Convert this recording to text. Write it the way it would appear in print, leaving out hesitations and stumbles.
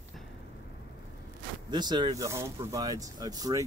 This area of the home provides a great